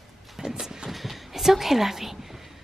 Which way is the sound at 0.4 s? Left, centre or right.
Centre.